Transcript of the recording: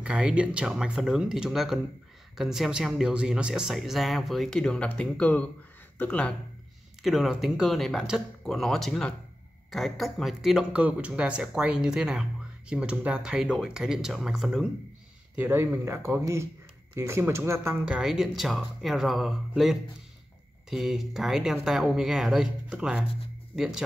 Cái điện trở mạch phản ứng thì chúng ta cần cần xem điều gì nó sẽ xảy ra với cái đường đặc tính cơ. Tức là cái đường đặc tính cơ này bản chất của nó chính là cái cách mà cái động cơ của chúng ta sẽ quay như thế nào khi mà chúng ta thay đổi cái điện trở mạch phản ứng. Thì ở đây mình đã có ghi, thì khi mà chúng ta tăng cái điện trở R lên thì cái delta omega ở đây, tức là điện trở.